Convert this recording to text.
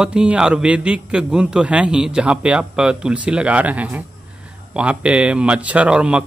बहुत ही आयुर्वेदिक गुण तो हैं ही। जहाँ पे आप तुलसी लगा रहे हैं वहाँ पे मच्छर और।